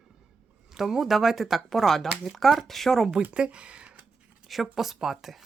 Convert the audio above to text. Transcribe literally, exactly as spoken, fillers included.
Тому давайте так, порада від карт, що робити, щоб поспати.